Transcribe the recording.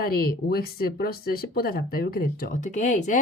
5x 플러스 10보다 작다. 이렇게 됐죠. 어떻게 해? 이제?